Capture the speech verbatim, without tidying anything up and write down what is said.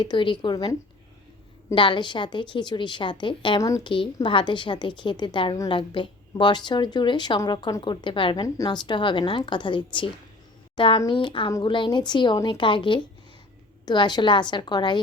তৈরি করবেন ডালের সাথে, খিচুড়ির সাথে, এমনকি ভাতের সাথে খেতে দারুণ লাগবে। বছর জুড়ে সংরক্ষণ করতে পারবেন, নষ্ট হবে না, কথা দিচ্ছি। তা আমি আমগুলো এনেছি অনেক আগে, তো আসলে আচার করাই।